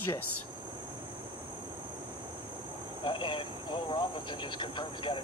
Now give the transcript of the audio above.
And Will Robinson just confirmed he's got a